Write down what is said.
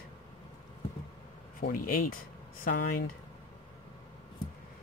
48 signed.